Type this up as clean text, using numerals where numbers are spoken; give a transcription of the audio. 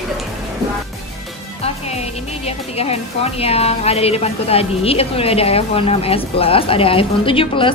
Oke, ini dia ketiga handphone yang ada di depanku tadi. Itu udah ada iPhone 6s Plus, ada iPhone 7 Plus,